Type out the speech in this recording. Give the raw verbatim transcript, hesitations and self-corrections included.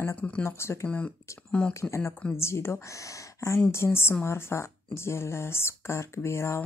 انكم تنقصوا كما ممكن انكم تزيدوا. عندي نص مغرفه ديال السكر كبيرة.